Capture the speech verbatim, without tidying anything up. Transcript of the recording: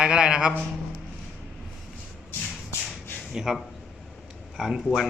ก็ได้นะครับ นี่ครับ ผานพวน